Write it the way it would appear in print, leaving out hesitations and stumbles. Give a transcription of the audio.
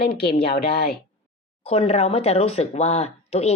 ล่นเกมยาวได้ คนเรามักจะรู้สึกว่าตัวเอง